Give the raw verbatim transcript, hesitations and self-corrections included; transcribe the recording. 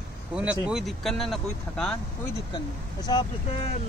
कोई ना कोई दिक्कत नहीं, ना कोई थकान, कोई दिक्कत नहीं। अच्छा, आप जैसे।